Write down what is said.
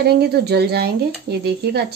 करेंगे तो जल जाएंगे। ये देखिएगा।